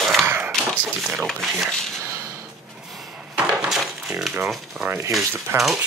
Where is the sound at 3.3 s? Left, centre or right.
Centre.